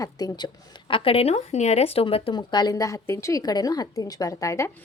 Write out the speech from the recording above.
10 ಇಂಚು. ಆ ಕಡೆನೂ ನಿಯರೆಸ್ಟ್ 9.75ರಿಂದ 10 ಇಂಚು, ಈ ಕಡೆನೂ 10 ಇಂಚು ಬರ್ತಾ ಇದೆ.